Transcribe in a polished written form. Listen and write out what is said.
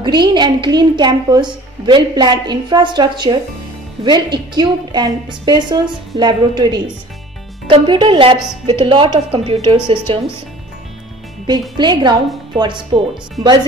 Green and clean campus, well-planned infrastructure, well-equipped and spacious laboratories. Computer labs with a lot of computer systems, big playground for sports.